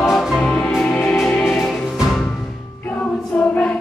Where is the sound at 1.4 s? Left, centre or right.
Centre.